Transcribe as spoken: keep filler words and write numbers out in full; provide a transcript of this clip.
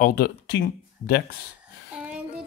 All the team decks. And.